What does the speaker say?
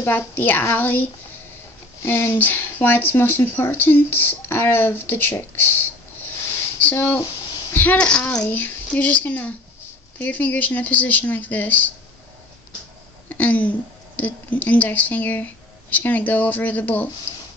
About the ollie and why it's most important out of the tricks. So, how to ollie, you're just gonna put your fingers in a position like this, and the index finger is gonna go over the bolt.